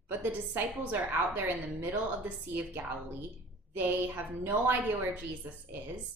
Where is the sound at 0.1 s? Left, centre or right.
Right.